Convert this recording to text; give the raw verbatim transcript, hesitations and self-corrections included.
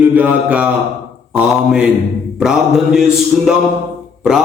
గాక. ఆమేన్. ప్రార్థన చేసుకుందాం.